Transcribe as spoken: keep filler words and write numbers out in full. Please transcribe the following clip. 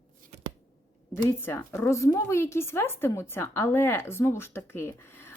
Дивіться, розмови якісь вестимуться, але, знову ж таки,